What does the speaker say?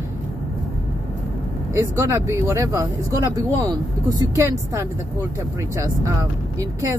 It's gonna be whatever. It's gonna be warm because you can't stand the cold temperatures. In Kansas.